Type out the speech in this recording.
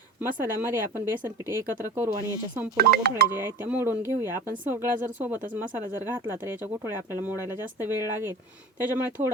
मसाल्यामध्ये आपण बेसन पीठ एकत्र करू आणि याच्या संपूर्ण गोठळ्या ज्या आहेत त्या मोडून घेऊया. आपण सगळा जर सोबतच मसाला जर घातला तर याच्या गोठळ्या आपल्याला मोडायला जास्त वेळ लागेल, त्याच्यामुळे थोडं.